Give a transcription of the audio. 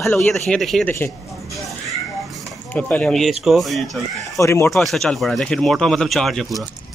Hello, ये देखें, ये देखें, ये देखें। तो पहले हम ये इसको और रिमोट इसका चल पड़ा है। देखिए रिमोट मतलब चार्ज है पूरा।